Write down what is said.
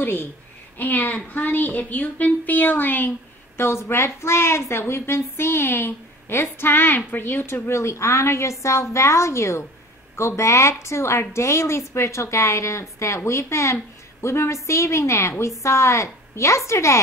And honey, if you've been feeling those red flags that we've been seeing, it's time for you to really honor your self-value. Go back to our daily spiritual guidance that we've been receiving that. We saw it yesterday.